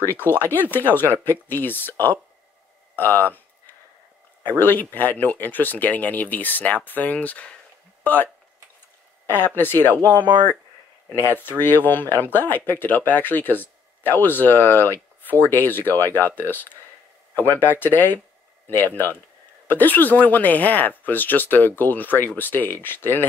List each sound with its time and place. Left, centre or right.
0.0 s speech: left
3.0 s a sound: left
4.4 s speech: left
9.3 s speech: left
11.1 s speech: left
19.7 s speech: left